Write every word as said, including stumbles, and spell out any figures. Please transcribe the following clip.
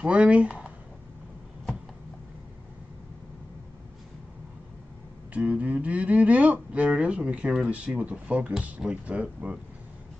twenty. Do, do, do, do, do. There it is. We can't really see with the focus like that, but.